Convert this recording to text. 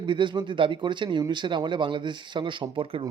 বিদেশমন্ত্রী দাবি করেছেন, ইউনূসের আমলে বাংলাদেশের সঙ্গে সম্পর্কের